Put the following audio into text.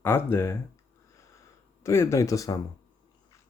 AD to jedno i to samo.